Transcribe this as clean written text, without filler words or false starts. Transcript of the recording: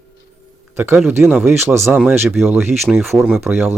Така людина вийшла за межі біологічної форми проявлення.